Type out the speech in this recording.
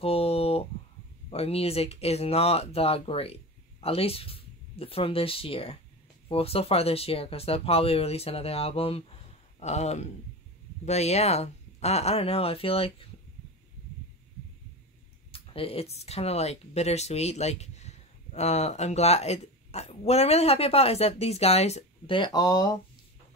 Or music is not that great, at least from this year. Well, so far this year, because they'll probably release another album. But yeah, I don't know. I feel like it's kind of like bittersweet. Like, I'm glad. What I'm really happy about is that these guys, they all